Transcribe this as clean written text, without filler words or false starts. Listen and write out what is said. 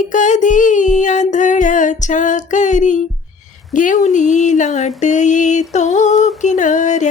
कधी आंधळ्याच्या करी, घेऊनी लाट येतो किनाऱ्या.